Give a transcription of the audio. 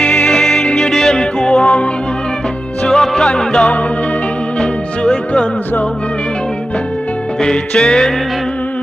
Như điên cuồng giữa cánh đồng, dưới cơn giông, vì trên.